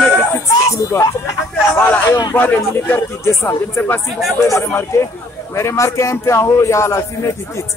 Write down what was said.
Qui quitte Koulouba. Voilà, et on voit des militaires qui descendent. Je ne sais pas si vous pouvez le remarquer, mais remarquez un peu en haut, il y a la fumée qui quitte.